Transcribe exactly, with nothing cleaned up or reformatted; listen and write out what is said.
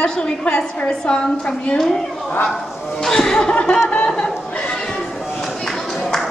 Special request for a song from you.